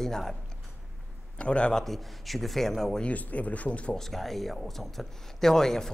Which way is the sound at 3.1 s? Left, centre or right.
Left.